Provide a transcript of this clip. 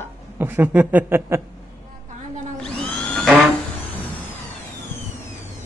କାଁ ଜାନା।